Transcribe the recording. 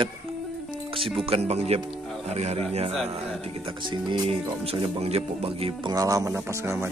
Kesibukan Bang Jeb hari-harinya, nanti kita kesini kalau misalnya Bang Jeb mau bagi pengalaman apa segala macam.